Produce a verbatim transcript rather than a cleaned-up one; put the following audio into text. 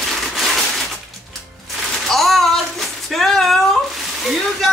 Uggs too! You